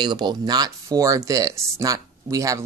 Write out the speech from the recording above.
Available, not for this, not we have.